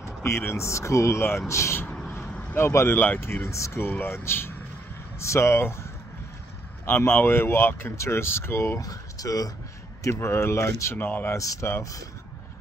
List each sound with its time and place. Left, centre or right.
0.0 s a sound: left
0.4 s speech: left
1.9 s vehicle: centre
2.5 s speech: left
3.4 s speech: left
4.0 s speech: left
6.9 s speech: left
8.8 s speech: left
10.1 s speech: left
11.0 s speech: left
11.8 s speech: left